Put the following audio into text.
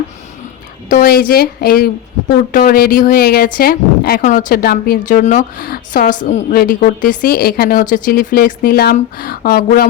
তো এই যে এই পুরটাও রেডি হয়ে গেছে। এখন হচ্ছে ডাম্পির জন্য সস রেডি করতেছি। এখানে হচ্ছে চিলি ফ্লেক্স নিলাম, গুঁড়া।